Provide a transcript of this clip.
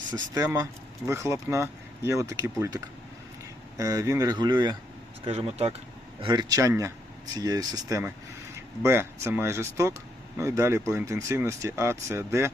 Система вихлопна, є отакий пультик. Він регулює, скажімо так, гирчання цієї системи. Б — це майже сток, ну і далі по інтенсивності А, С, Д.